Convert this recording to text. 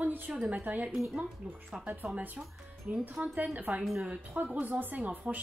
Fourniture de matériel uniquement, donc je parle pas de formation, mais une trentaine, enfin trois grosses enseignes en franchise.